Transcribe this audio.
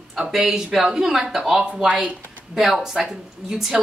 A beige belt, you know, like the off-white belts, like the